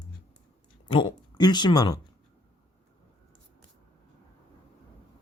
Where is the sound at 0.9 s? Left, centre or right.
Left.